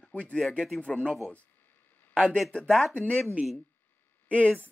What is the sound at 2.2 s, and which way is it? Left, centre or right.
Speech, centre.